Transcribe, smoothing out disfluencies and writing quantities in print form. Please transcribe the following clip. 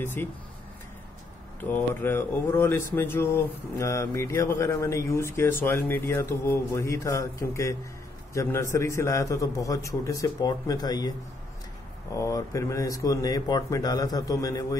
सी। तो और ओवरऑल इसमें जो मीडिया वगैरह मैंने यूज़ किया, सॉइल मीडिया, तो वो वही था, क्योंकि जब नर्सरी से लाया था तो बहुत छोटे से पॉट में था ये, और फिर मैंने इसको नए पॉट में डाला था तो मैंने वो।